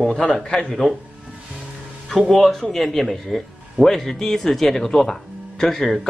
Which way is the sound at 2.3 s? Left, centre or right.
Centre.